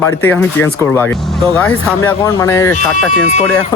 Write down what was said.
বাড়ি থেকে আমি চেঞ্জ করবো আগে। তো গাইস আমি এখন মানে শার্টটা চেঞ্জ করে এখন।